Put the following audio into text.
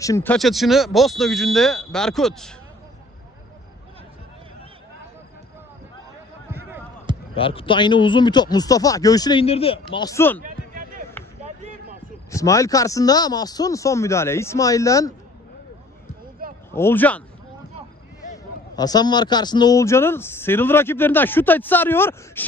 Şimdi taç atışını Bosna gücünde Berkut. Berkut'tan yine uzun bir top. Mustafa göğsüne indirdi. Mahsun. İsmail karşısında Mahsun son müdahale. İsmail'den Olcan. Hasan var karşısında Oğulcan'ın sıyrıldı rakiplerinden şut açısı arıyor.